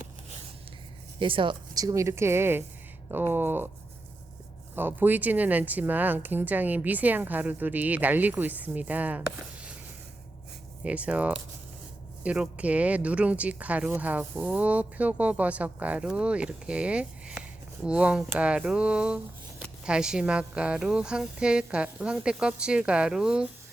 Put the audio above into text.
그래서 지금 이렇게 보이지는 않지만 굉장히 미세한 가루들이 날리고 있습니다. 그래서 이렇게 누룽지 가루하고 표고버섯 가루, 이렇게 우엉가루, 다시마 가루, 황태 껍질 가루,